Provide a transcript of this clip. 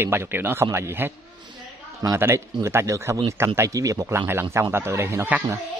Tiền 30 triệu đó không là gì hết. Mà người ta được Kha Vương cầm tay chỉ việc một lần hay lần sau người ta tự đi thì nó khác nữa.